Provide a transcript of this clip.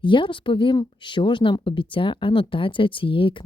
Я розповім, що ж нам обіцяє анотація цієї книги.